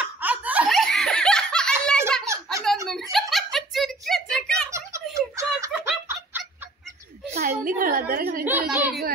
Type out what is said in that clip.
അല്ല, അതൊന്നും ചുരുക്കി വെച്ചേക്കാം. പല്ല് കളതരം കാണിച്ചു വെച്ചേക്കുവാ.